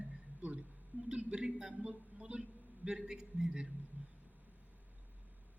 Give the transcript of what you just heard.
Burada. Model predict nedir bu?